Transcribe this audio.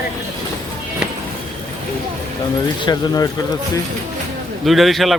আমরা রিক্সার জন্য ওয়েট করতেছি, দুইটা রিক্সা লাগবে।